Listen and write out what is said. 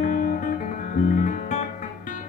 (no speech)